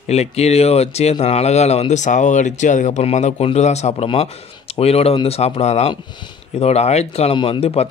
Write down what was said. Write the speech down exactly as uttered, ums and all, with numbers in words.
இல்லை கீழேயோ வச்சு தன் அழகால் வந்து சாவடித்து அதுக்கப்புறமா தான் கொன்று தான் சாப்பிடுமா, உயிரோடு வந்து சாப்பிடாதான். இதோட ஆயுட்காலம் வந்து.